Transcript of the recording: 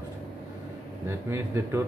That means the total.